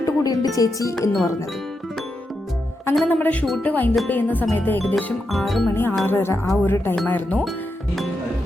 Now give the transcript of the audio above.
കൂടിയുണ്ട് ചേച്ചി എന്ന് പറഞ്ഞത്. അങ്ങനെ നമ്മുടെ shoot wind up ചെയ്യുന്ന സമയത്ത് ഏകദേശം 6 മണി 6:30 ആ ഒരു ടൈമായിരുന്നു.